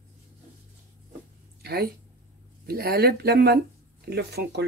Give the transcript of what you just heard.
هاي بالقالب لما نلفهم كلهم.